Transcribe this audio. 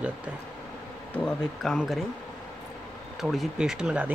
जाता है। तो अब एक काम करें, थोड़ी सी पेस्ट लगा दें।